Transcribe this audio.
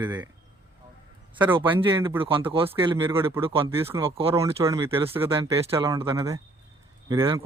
ఇది. సరే, ఒక పని చేయండి, ఇప్పుడు కొంత కోసుకెళ్ళి మీరు కూడా ఇప్పుడు కొంత తీసుకుని ఒక కూర వండి చూడండి, మీకు తెలుస్తుంది కదా దాని టేస్ట్ ఎలా ఉంటుంది అనేది. మీరు ఏదైనా.